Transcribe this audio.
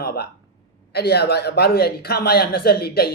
အဘအဲ့ဒီကအဘတို့ရဲ့ဒီခမရ24တက်။